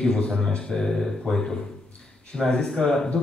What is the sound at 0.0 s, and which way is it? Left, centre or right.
A man's voice, centre.